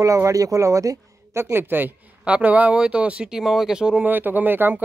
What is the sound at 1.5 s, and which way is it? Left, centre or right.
Speech, right.